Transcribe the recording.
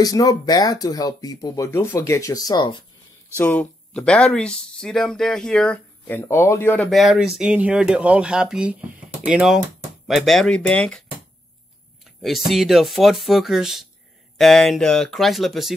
It's not bad to help people, but don't forget yourself. So the batteries, see them there here, and all the other batteries in here, they're all happy. You know, my battery bank. You see the Ford Focus and Chrysler Pacifica.